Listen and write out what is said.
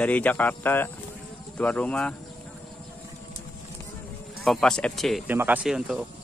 Dari Jakarta, tuan rumah Kompas FC. Terima kasih untuk.